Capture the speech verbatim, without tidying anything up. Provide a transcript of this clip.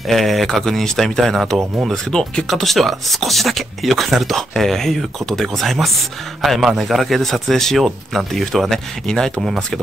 えー、確認してみたいなとは思うんですけど、結果としては少しだけ良くなると、えー、いうことでございます。はい、まあね、ガラケーで撮影しようなんていう人はね、いないと思いますけど。